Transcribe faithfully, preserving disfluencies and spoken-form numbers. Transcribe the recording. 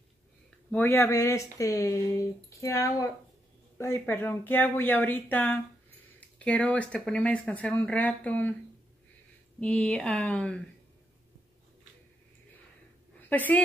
Voy a ver este, qué hago. Ay, perdón, qué hago ya ahorita. Quiero este, ponerme a descansar un rato. Y, um, pues sí.